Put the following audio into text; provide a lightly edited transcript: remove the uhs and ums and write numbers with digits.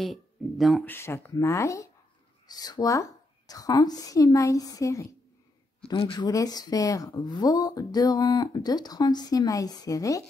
Dans chaque maille, soit 36 mailles serrées. Donc je vous laisse faire vos deux rangs de 36 mailles serrées.